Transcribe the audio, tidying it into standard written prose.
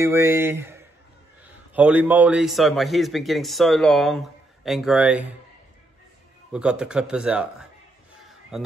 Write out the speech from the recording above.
Iwi. Holy moly, so my hair's been getting so long and grey. We've got the clippers out.